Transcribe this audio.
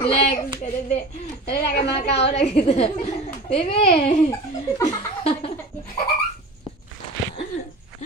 Next, kadali. Dali na kay mga kaon na kita. Baby!